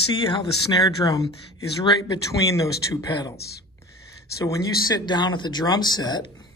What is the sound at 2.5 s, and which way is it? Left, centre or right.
Speech, centre.